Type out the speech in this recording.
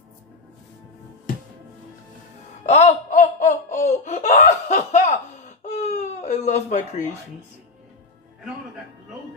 Oh, oh, oh, oh! Oh, I love my creations. And all of that.